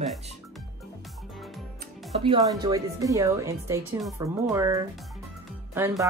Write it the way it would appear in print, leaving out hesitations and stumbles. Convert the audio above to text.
Much. Hope you all enjoyed this video and stay tuned for more unboxing.